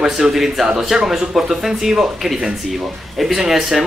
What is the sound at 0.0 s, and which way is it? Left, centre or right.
Speech, centre.